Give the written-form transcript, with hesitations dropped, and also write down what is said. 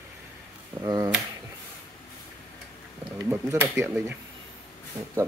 Bấm rất là tiện đây nhé. Dạ.